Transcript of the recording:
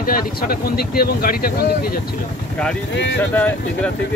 রিক্সাটা কোন দিক দিয়ে এবং গাড়িটা কোন দিক দিয়ে যাচ্ছিল? গাড়ি রিক্সাটা এগরা থেকে।